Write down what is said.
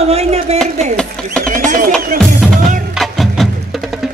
Boina Verdes. Gracias, profesor.